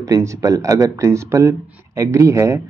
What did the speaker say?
Principal. अगर principal agree है।